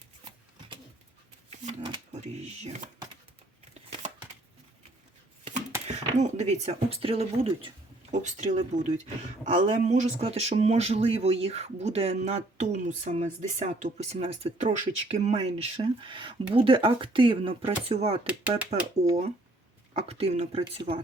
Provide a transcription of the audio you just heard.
Запоріжжя. Ну, дивіться, обстріли будуть. Обстріли будуть. Але можу сказати, що, можливо, їх буде на тому саме з 10 по 17 трошечки менше. Буде активно працювати ППО. Активно працювати.